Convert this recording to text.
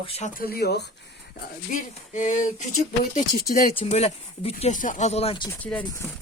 Shuttle yok. Bir küçük boyutta çiftçiler için, böyle bütçesi az olan çiftçiler için.